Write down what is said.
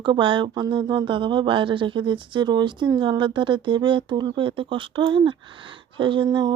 ওকে বাইরে, মানে তোমার দাদাভাই বাইরে রেখে দিয়েছে যে রোজ দিন জানলার ধারে দেবে আর তুলবে, এতে কষ্ট হয় না, সেই জন্য।